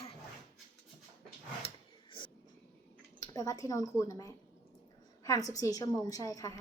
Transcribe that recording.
ไปวัดที่โนนคูนนะแม่ ห่าง 14 ชั่วโมงใช่ค่ะ